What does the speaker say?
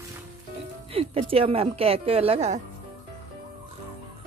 กระเจียวแหม่มแก่เกินแล้วค่ะ